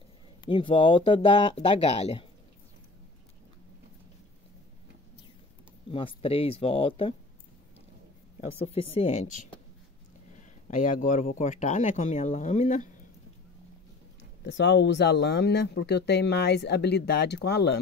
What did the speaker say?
Em volta da galha. Umas 3 voltas é o suficiente. Aí agora eu vou cortar, né, com a minha lâmina. O pessoal usa a lâmina porque eu tenho mais habilidade com a lâmina.